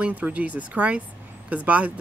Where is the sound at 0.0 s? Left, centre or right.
Centre.